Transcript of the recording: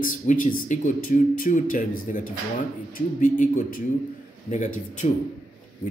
Which is equal to 2 times negative 1, it will be equal to negative 2. We